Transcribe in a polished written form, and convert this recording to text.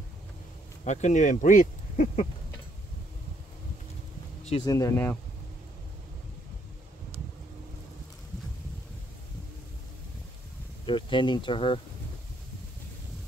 I couldn't even breathe. She's in there now. They're tending to her.